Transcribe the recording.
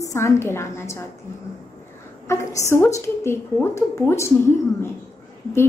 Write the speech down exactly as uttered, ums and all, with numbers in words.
इंसान कहलाना चाहती हूँ। अगर सोच के देखो तो बोझ नहीं हूँ मैं।